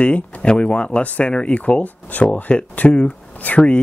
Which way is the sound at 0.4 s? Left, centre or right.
Left.